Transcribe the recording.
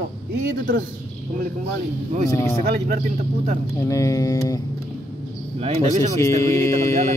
Itu terus kembali-kembali. Oh, sedikit sekali berarti terputar. Ini Lain, tidak bisa pakai style begini kita kalau jalan.